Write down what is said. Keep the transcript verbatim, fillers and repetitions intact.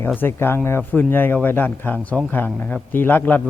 เอาใส่กลางนะครับฟืนใหญ่เอาไว้ด้านข้างสองข้างนะครับ ตีลักลัด